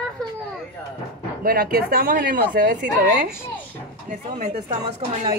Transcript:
Bueno, aquí estamos en el Museo de Siloé. En este momento estamos como en la